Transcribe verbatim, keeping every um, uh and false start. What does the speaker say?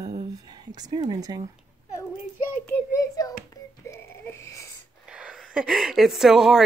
Of experimenting. I wish I could just open this. It's so hard.